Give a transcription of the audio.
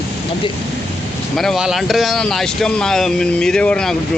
అంతే. మరి వాళ్ళు అంటారు కదా, నా ఇష్టం, మీరెవరు నాకు.